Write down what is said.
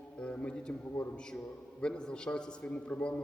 Ми дітям говоримо, що ви не залишаєтеся своїми проблемами.